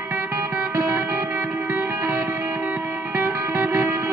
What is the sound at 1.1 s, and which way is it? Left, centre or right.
Music, right.